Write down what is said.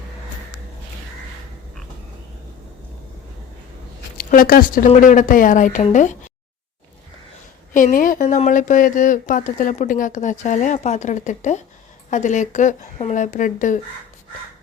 നമ്മളെ കസ്റ്റർഡും കൂടി ഇവിടെ തയ്യാറായിട്ടുണ്ട്. ഇനി നമ്മളിപ്പോൾ ഏത് പാത്രത്തിലാണ് പുഡിംഗ് ആക്കുന്നത് വെച്ചാൽ ആ പാത്രം എടുത്തിട്ട് അതിലേക്ക് നമ്മളെ ബ്രെഡ്.